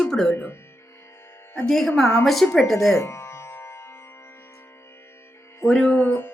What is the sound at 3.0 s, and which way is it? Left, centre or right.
Music, left.